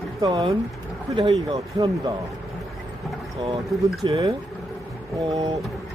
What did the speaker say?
일단 휴대하기가 편합니다. 두 번째,